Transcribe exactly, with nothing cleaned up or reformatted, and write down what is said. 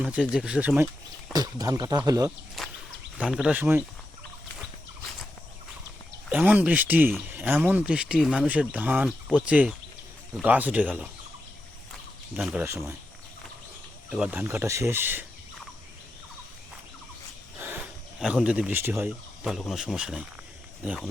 হচ্ছে যে সে সময় ধান কাটা হলো, ধান কাটার সময় এমন বৃষ্টি, এমন বৃষ্টি, মানুষের ধান পচে গাছ উঠে গেল ধান কাটার সময়। এবার ধান কাটা শেষ, এখন যদি বৃষ্টি হয় তাহলে কোনো সমস্যা নেই। এখন।